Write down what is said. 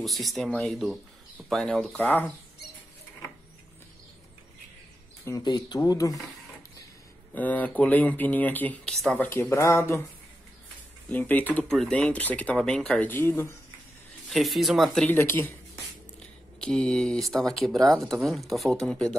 O sistema aí do painel do carro. Limpei tudo. Colei um pininho aqui que estava quebrado. Limpei tudo por dentro, isso aqui estava bem encardido. Refiz uma trilha aqui que estava quebrada, tá vendo? Tá faltando um pedaço.